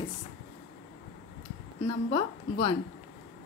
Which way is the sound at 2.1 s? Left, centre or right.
Left.